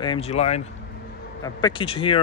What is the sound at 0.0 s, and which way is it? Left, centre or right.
Speech, centre.